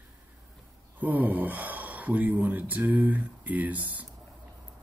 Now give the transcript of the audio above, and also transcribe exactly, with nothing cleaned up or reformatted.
Oh, what do you want to do is